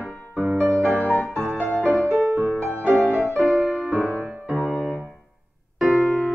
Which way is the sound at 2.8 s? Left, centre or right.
Right.